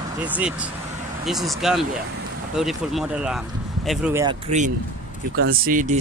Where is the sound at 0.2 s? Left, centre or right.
Centre.